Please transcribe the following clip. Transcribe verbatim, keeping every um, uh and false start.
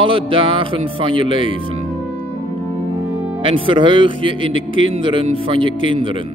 Alle dagen van je leven. En verheug je in de kinderen van je kinderen.